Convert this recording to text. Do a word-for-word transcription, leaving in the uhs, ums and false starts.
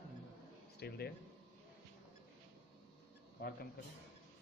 Still there. और कम करो।